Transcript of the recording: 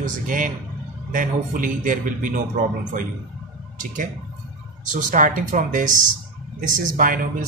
Again, then hopefully there will be no problem for you. Okay, so starting from this, this is binomial.